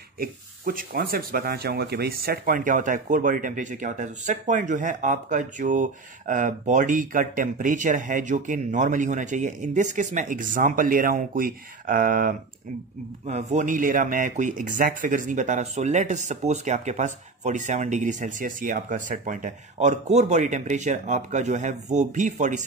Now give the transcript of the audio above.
एक कुछ कॉन्सेप्ट्स बताना चाहूँगा कि भाई सेट पॉइंट क्या होता है, core body temperature क्या होता है। तो सेट पॉइंट जो है आपका जो बॉडी का टेम्परेचर है जो कि नॉर्मली होना चाहिए। In this case मैं एग्जांपल ले रहा हूँ, कोई वो नहीं ले रहा, मैं कोई एग्जैक्ट फिगर्स नहीं बता रहा। सो let us suppose कि आपके पास 47 डिग्री सेल्सियस ये आपका सेट पॉइंट है और core body temperature आपका जो है वो भी 47।